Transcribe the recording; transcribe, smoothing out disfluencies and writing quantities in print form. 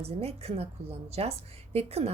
Malzeme kına kullanacağız ve kına.